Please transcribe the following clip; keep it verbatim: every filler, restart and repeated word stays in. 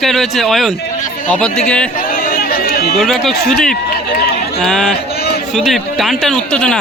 রয়েছে অয়ন, অপরদিকে গোলরক্ষক সুদীপ। আহ, সুদীপ, টান টান উত্তেজনা।